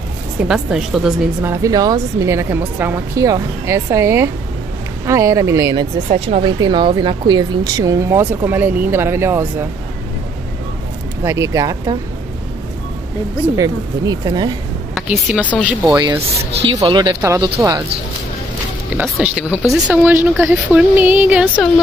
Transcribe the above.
Tem bastante, todas lindas e maravilhosas. Milena quer mostrar uma aqui, ó. Essa é a Era, Milena, R$17,99 na cuia 21. Mostra como ela é linda, maravilhosa. Variegata. Bem bonita. Super bonita, né? Aqui em cima são jiboias, que o valor deve estar lá do outro lado. Tem bastante. Teve uma reposição hoje no Carrefour, miga. Sua